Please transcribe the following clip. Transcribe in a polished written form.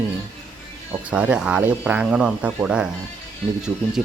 ఒకసారి ఆలయ ప్రాంగణం అంతా కూడా మీకు చూపించి.